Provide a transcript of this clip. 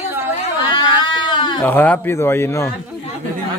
Rápido, ahí no.